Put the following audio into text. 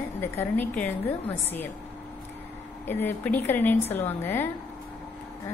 இந்த கருணைக்கிழங்கு மசியல். இது பிடிக்கரணைன்னு சொல்லுவாங்க.